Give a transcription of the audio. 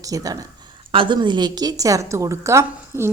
അതും ഇതിലേക്ക് ചേർത്ത് കൊടുക്കാം.